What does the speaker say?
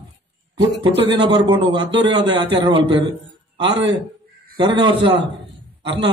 ಪುಟ್ಟ ದಿನ ಬರ್ಬೋದು ಅದ್ದೂರಿಯಾದ ಆಚರಣೆ ಮಲ್ಪೇರು. ಆರು ಕರೋನ ವರ್ಷ ಅರ್ನ.